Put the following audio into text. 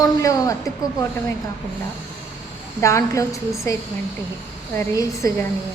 ఫోన్లో అతుక్కుపోవటమే కాకుండా దాంట్లో చూసేటువంటి రీల్స్ కానీ.